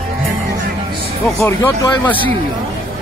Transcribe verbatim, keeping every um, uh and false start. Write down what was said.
Το χωριό του Άι Βασίλη.